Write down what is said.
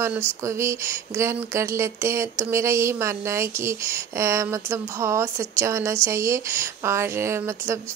उसको भी ग्रहण कर लेते हैं। तो मेरा यही मानना है कि मतलब भाव सच्चा होना चाहिए और मतलब।